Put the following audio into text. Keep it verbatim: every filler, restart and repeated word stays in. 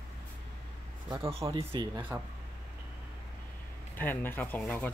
แล้วก็ข้อที่สี่นะครับ แท่นนะครับของเราก็